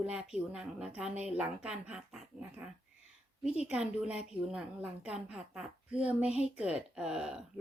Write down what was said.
แลผิวหนังนะคะในหลังการผ่าตัดนะคะ วิธีการดูแลผิวหนังหลังการผ่าตัดเพื่อไม่ให้เกิด